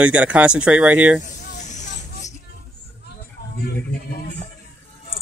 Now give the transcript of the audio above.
He's got to concentrate right here.